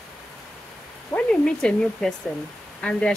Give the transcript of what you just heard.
When you meet a new person and they're